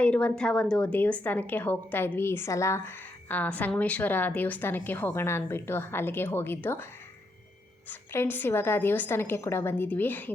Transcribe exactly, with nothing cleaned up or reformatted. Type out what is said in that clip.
ಇರುವಂಥ ಒಂದು ದೇವಸ್ಥಾನಕ್ಕೆ ಹೋಗ್ತಾ ಇದ್ವಿ. ಈ ಸಲ ಸಂಗಮೇಶ್ವರ ದೇವಸ್ಥಾನಕ್ಕೆ ಹೋಗೋಣ ಅಂದ್ಬಿಟ್ಟು ಅಲ್ಲಿಗೆ ಹೋಗಿದ್ದು. ಫ್ರೆಂಡ್ಸ್, ಇವಾಗ ದೇವಸ್ಥಾನಕ್ಕೆ ಕೂಡ ಬಂದಿದ್ವಿ.